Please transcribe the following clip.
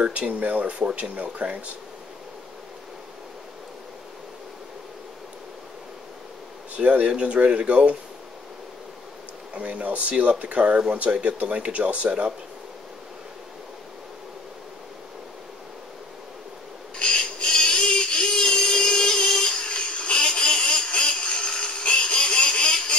13 mil or 14 mil cranks. So yeah, the engine's ready to go. I mean, I'll seal up the carb once I get the linkage all set up.